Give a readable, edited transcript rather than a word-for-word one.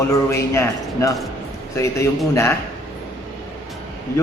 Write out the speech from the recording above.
Colorway niya, no? So ito yung una.